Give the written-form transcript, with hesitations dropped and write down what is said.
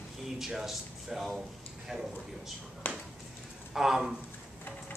He just fell head over heels for her.